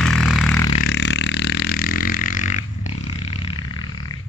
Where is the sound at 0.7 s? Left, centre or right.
Left; by 3.9 s centre.